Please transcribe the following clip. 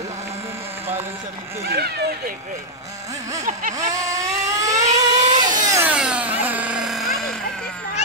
Balance sa rito eh.